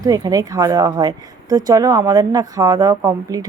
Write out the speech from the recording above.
এখানেই খাওয়া দাওয়া হয়। তো চলো, আমাদের না খাওয়া দাওয়া কমপ্লিট।